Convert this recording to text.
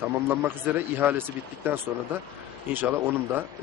Tamamlanmak üzere, ihalesi bittikten sonra da inşallah onun da